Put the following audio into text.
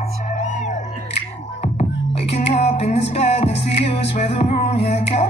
Waking up in this bed next to you is where the room, yeah, got.